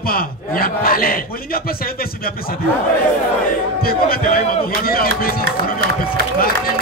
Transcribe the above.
Pa ya palais. Olingi apesa ye veste, bi apesa te. Te, kobatela ye maboko, alobi apesa, alobi apesa.